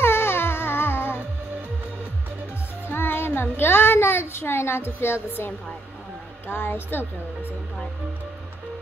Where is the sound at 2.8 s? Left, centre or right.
Left.